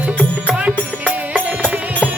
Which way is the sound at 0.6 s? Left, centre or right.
Right.